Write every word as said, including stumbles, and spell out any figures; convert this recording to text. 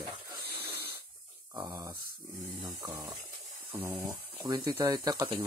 あー、なんか、その、コメントいただいた方に。